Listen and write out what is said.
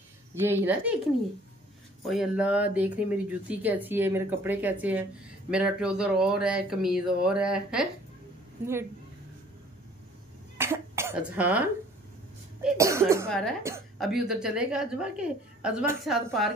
यही ना देखनी है। ओए अल्लाह, देख रही मेरी जूती कैसी है, मेरे कपड़े कैसे हैं, मेरा ट्राउजर और है, कमीज और है, हैं? अजहान पा रहा है, अभी उधर चलेगा अजवा के साथ पार्क।